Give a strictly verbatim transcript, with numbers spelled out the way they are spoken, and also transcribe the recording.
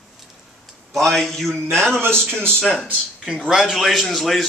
By unanimous consent, congratulations, ladies.